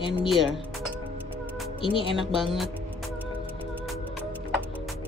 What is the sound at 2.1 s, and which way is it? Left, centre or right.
Speech, centre.